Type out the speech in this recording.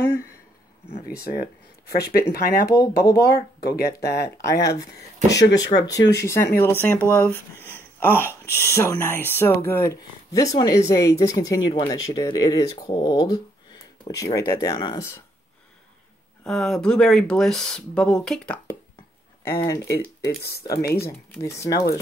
I don't know if you see it. Fresh Bitten Pineapple Bubble Bar. Go get that. I have the Sugar Scrub too. She sent me a little sample of. Oh, so nice. So good. This one is a discontinued one that she did. It is called, what'd she write that down as? Blueberry Bliss Bubble Cake Top. And it's amazing. The smell is